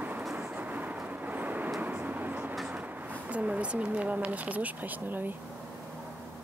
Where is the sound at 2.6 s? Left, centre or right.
Centre.